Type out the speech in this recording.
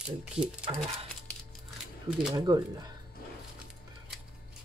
Celle qui est, voilà, tout dégringole.